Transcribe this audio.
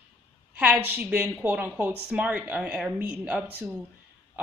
Had she been quote unquote smart or meeting up to